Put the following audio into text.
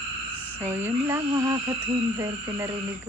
So, yun lang mga ka-Twinbell. Pinarinig ko.